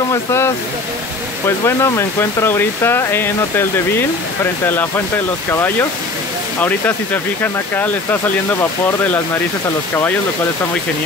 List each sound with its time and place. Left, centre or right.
0.1 s speech: left
1.6 s speech: left
4.6 s speech: left
7.4 s speech: left